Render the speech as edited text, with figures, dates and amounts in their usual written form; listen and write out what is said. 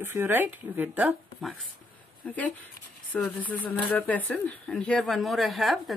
If you write, you get the marks. Okay, so this is another question, and here one more I have. The